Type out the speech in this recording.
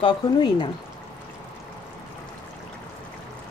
কখনোই না।